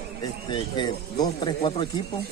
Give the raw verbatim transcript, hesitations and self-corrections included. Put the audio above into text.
Este, que dos, tres, cuatro equipos.